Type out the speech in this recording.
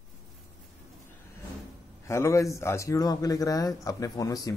Hello guys, आज की video में आपके लेकर आए हैं अपने फ़ोन में सिम।